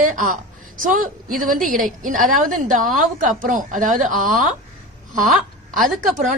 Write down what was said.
ஆ. So இது வந்து இடை, அதாவது இந்த ஆவுக்கு அப்புறம், அதாவது ஆ ஆ அதுக்கப்புறம்.